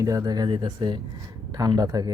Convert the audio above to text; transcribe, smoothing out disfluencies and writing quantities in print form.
দেখা যাইতেছে ঠান্ডা থাকে।